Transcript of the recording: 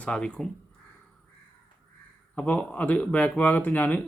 സാധിക്കും. അപ്പോൾ അത് ബാക്ക് ഭാഗത്ത് ഞാൻ